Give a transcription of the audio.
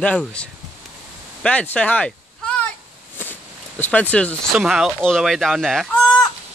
Those. Ben, say hi. Hi. Spencer's somehow all the way down there. Ah!